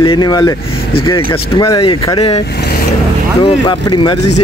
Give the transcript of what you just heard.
लेने वाले इसके कस्टमर हैं, ये खड़े हैं, तो अपनी मर्जी से।